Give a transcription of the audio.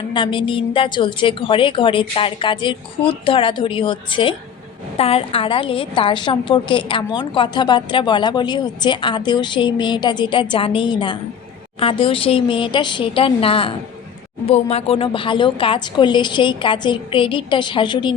নামে নিন্দা চলছে ঘরে ঘরে, তার কাজের খুঁত ধরাধরি হচ্ছে, তার আড়ালে তার সম্পর্কে এমন কথাবার্তা বলাবলি হচ্ছে, আদৌ সেই মেয়েটা যেটা জানেই না, আদৌ সেই মেয়েটা সেটা না। বৌমা কোনো ভালো কাজ করলে সেই কাজের ক্রেডিটটা শাশুড়ি।